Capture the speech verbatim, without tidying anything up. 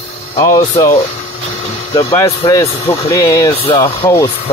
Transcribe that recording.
Also, the best place to clean is the hose.